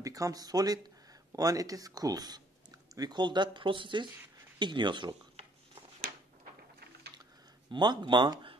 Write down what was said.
Becomes solid when it is cools. We call that process is igneous rock. Magma.